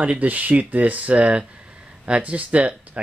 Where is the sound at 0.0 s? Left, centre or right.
Right.